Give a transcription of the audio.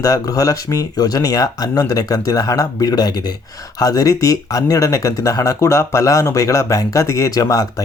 ಗೃಹಲಕ್ಷ್ಮಿ ಯೋಜನೆಯ 11ನೇ ಕಂತಿನ ಹಣ ಬಿಡುಗಡೆಯಾಗಿದೆ. ಅದೇ ರೀತಿ 12ನೇ ಕಂತಿನ ಹಣ ಕೂಡ ಫಲಾನುಭವಿಗಳ ಬ್ಯಾಂಕ್ ಖಾತೆಗೆ ಜಮಾ ಆಗ್ತಾ.